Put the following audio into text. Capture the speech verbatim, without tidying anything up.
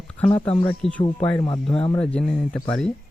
তৎক্ষণাৎ আমরা কিছু উপায়ের মাধ্যমে আমরা জেনে নিতে পারি।